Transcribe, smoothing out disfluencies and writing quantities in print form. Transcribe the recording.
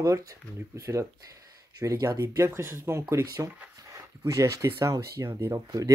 Volts. Donc, du coup, ceux-là, je vais les garder bien précieusement en collection. Du coup, j'ai acheté ça aussi, hein, des